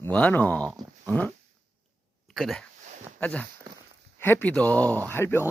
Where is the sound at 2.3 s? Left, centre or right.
Centre.